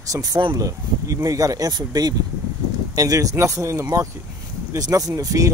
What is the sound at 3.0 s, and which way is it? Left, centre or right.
Speech, right.